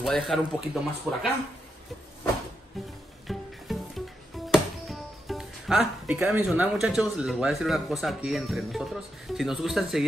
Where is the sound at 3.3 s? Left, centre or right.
Centre.